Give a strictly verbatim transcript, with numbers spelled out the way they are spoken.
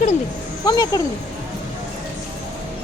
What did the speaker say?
ఎక్కడుంది మమ్మీ? ఎక్కడుంది?